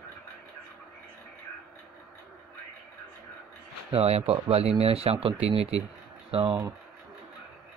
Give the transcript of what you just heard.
So ayan po, bali meron siyang continuity. So